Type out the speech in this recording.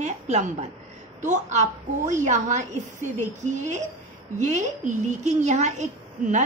हैं प्लम्बर। तो आपको यहाँ इससे देखिए ये लीकिंग, यहाँ एक नल।